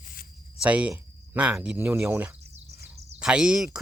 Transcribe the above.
ใส่หน้าดินเหนียวๆเนี่ย ไถ